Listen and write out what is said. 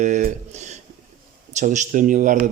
Çalıştığım yıllarda.